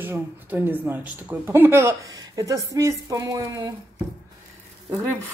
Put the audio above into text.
Кто не знает, что такое помело. Это смесь, по-моему, грейпфрута.